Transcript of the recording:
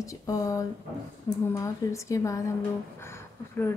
और घूमा। फिर उसके बाद हम लोग।